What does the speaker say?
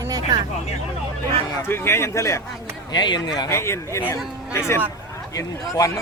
เนี่ยค่ะ ถือแหยังเทะเล แหเอ็นนี่แหละครับ แหเอ็นเอ็นเนี่ยเส้น เอ็นควัน